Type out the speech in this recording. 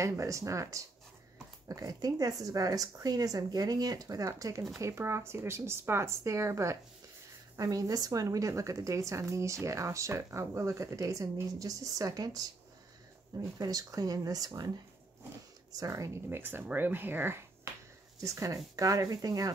But it's not. Okay, I think this is about as clean as I'm getting it without taking the paper off. See, there's some spots there, but I mean, this one, we didn't look at the dates on these yet. We'll look at the dates on these in just a second. Let me finish cleaning this one. Sorry, I need to make some room here. Just kind of got everything out.